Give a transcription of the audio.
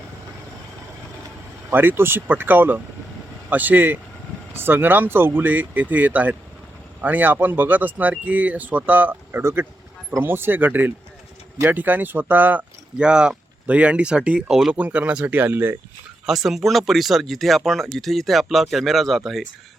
पारितोषिक पटकावलं असे संग्राम चौगुले येथे येत आहेत. आणि आपण बघत असणार की स्वतः ॲडव्होकेट प्रमोदसिंह गडरेल या ठिकाणी स्वतः या दहीहंडीसाठी अवलोकन करण्यासाठी आलेले आहे. हा संपूर्ण परिसर जिथे जिथे आपला कॅमेरा जात आहे.